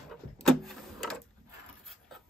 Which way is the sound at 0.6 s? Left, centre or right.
Centre.